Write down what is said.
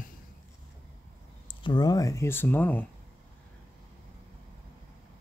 Right, here's the model.